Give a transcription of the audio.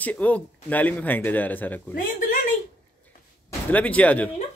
वो नाली में फेंकता जा रहा है सारा कूड़ा। नहीं अब्दुल्ला नहीं, अब्दुल्ला पीछे आ जाओ।